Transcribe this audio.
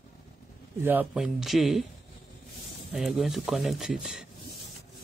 Is our point J, and you're going to connect it.